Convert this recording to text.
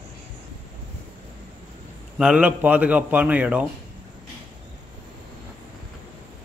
நல்ல பாதுகாப்பான இடம்.